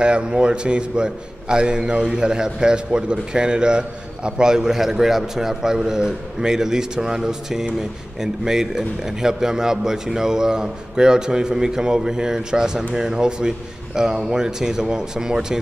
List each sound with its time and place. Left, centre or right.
0.0 s a man's voice: centre